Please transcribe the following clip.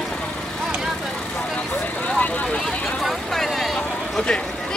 Okay.